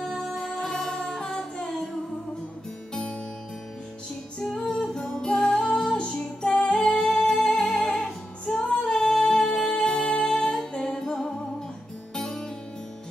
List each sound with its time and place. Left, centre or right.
0.0 s music: centre
0.3 s music: centre
2.9 s music: centre
4.6 s music: centre
12.2 s music: centre